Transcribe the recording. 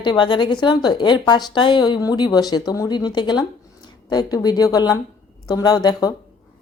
বাজারে গেছিলাম, তো এর পাশটায় ওই মুড়ি বসে, তো মুড়ি নিতে গেলাম, তো একটু ভিডিও করলাম, তোমরাও দেখো।